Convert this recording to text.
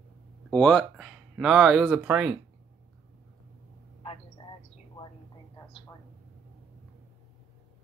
What? Nah, it was a prank. I just asked you, why do you think that's funny?